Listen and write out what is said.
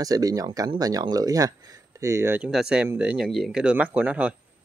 Nó sẽ bị nhọn cánh và nhọn lưỡi ha. Thì chúng ta xem để nhận diện cái đôi mắt của nó thôi.